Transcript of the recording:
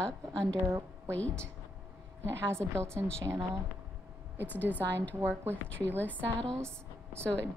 Up under weight, and it has a built-in channel. It's designed to work with treeless saddles, so it